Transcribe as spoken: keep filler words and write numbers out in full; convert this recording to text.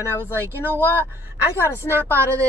And I was like, you know what? I gotta snap out of this.